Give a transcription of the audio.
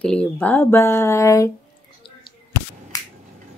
के लिए bye bye.